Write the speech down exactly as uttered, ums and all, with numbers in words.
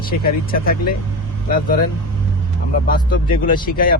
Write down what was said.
শেখার ইচ্ছা থাকলে ক্লাস ধরেন, আমরা বাস্তব যেগুলো শিখাই।